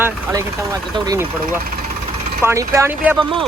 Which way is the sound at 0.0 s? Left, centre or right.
Centre.